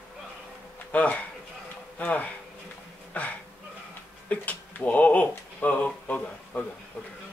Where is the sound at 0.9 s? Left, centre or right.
Left.